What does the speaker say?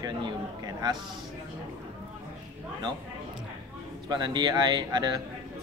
You can ask. No? Sebab nanti I ada.